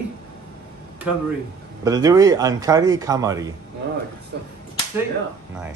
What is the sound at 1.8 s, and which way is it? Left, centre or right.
A man's voice, centre.